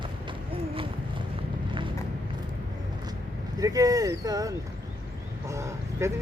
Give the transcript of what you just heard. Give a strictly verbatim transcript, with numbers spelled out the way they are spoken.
이렇게 일단 아, 배드민턴.